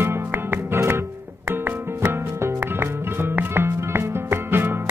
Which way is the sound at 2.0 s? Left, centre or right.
Right.